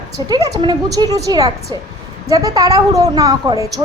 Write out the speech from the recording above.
ঠিক আছে, মানে গুছিয়ে টুছিয়ে রাখছে যাতে তাড়াহুড়ো না করে।